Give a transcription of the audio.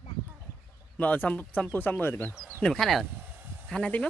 មកអូនសុំពូសុំមើលតិចមើលនេះមកខាងនេះអូនខាងនេះតិចមើល។